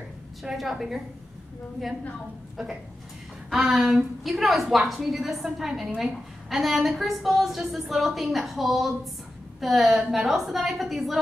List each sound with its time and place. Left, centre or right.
0.4 s a woman's voice: centre
2.5 s a woman's voice: centre